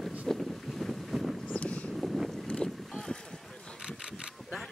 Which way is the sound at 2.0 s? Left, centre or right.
Centre.